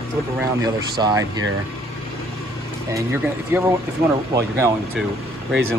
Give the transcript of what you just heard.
Flip around the other side here, and you're gonna, if you want to, well, you're going to raise and